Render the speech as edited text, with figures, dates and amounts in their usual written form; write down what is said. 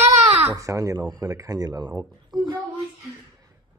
了。我想你了，我回来看你来了。我。你等我一下。